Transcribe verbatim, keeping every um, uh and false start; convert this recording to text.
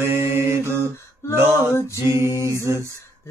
Little Lord Jesus.